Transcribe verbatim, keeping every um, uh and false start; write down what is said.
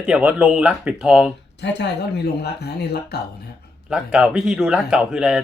เตี่ยว่าลงรักปิดทอง ใช่ใช่ก็มีลงรักฮะนี่รักเก่านะฮะ รักเก่าวิธีดูรักเก่าคืออะไร?